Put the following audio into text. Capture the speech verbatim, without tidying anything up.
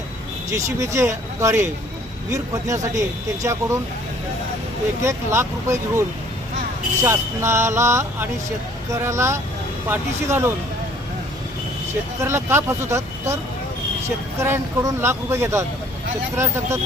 जे सी बीचे द्वारे विहीर खोदण्यासाठी त्यांच्याकडून एक एक लाख रुपये घेऊन शासनाला आणि शेतकऱ्याला पाठीशी घालून शेतकऱ्याला का फसवतात? तर शेतकऱ्यांकडून लाख रुपये घेतात, शेतकऱ्याला सांगतात.